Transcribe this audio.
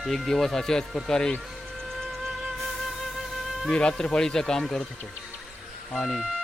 एक दिवस अशाच प्रकारे मी रात्रपाळीचं काम करत होतो आणि.